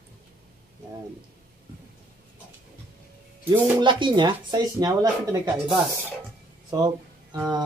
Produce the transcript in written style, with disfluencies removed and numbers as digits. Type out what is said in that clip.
Yan. Yung laki niya, size niya, wala siyang pinagkaiba. So,